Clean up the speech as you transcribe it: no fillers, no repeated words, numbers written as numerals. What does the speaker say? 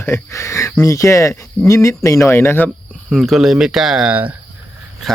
มีแค่นิดๆหน่อยๆนะครับก็เลยไม่กล้า